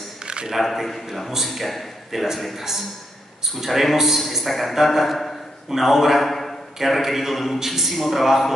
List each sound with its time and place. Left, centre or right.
0.2 s a sound: right
0.5 s a man's voice: centre
5.7 s a man's voice: centre